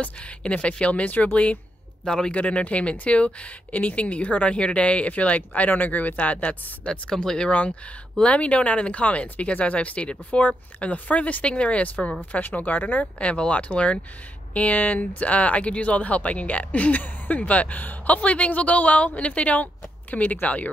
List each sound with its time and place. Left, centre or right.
0.0 s speech: left
2.0 s speech: centre
2.3 s speech: left
6.9 s speech: centre; by 13.0 s left
13.0 s speech: left